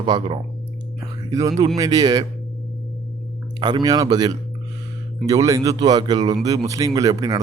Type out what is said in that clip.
பார்க்குறோம். இது வந்து உண்மையிலேயே அருமையான பதில். இங்கே உள்ள இந்துத்துவாக்கள் வந்து முஸ்லீம்கள் எப்படி